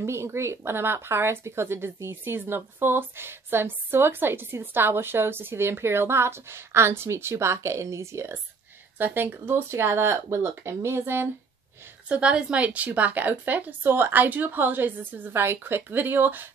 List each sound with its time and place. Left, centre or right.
0.0 s speech: right
8.9 s speech: right
12.1 s a woman's voice: centre; by 16.4 s right